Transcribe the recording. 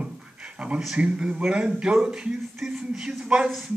Among silver and dirt, his teeth and his wives.